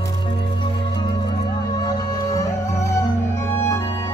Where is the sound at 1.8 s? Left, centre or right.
Centre.